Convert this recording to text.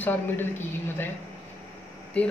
Middle की कीमत है।